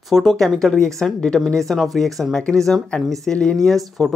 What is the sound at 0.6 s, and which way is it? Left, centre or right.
Speech, centre.